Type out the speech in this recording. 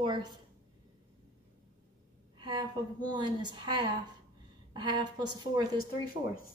Fourth. Half of 1 is half. A half plus a fourth is 3/4.